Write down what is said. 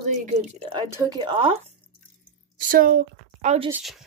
Really good. I took it off. So I'll just